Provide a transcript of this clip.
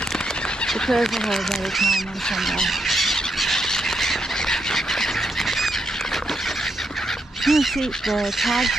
To close the whole by the time on Sunday. You see the tag.